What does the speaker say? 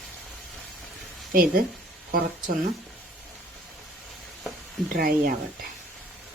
ഇത് കുറച്ചൊന്ന് ഡ്രൈ ആവട്ടെ.